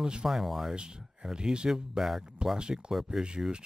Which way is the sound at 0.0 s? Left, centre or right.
Right.